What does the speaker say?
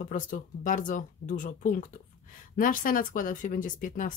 Po prostu bardzo dużo punktów. Nasz Senat składał się będzie z 15.